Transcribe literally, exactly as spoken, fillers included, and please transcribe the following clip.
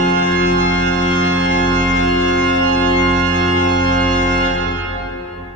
(no speech)